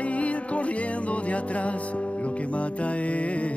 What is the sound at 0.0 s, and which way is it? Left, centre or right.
Music, left.